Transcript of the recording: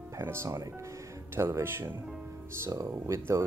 Panasonic television. So with those